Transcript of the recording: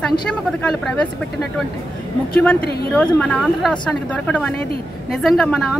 సంక్షేమ పథకాలు ప్రవేశపెట్టినటువంటి ముఖ్యమంత్రి ఈరోజు మన ఆంధ్ర రాష్ట్రానికి దొరకడం అనేది నిజంగా మన